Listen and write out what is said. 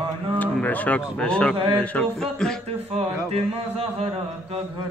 बेशक बेशक बेशक। तो फ़क़त फ़ातिमा ज़हरा का।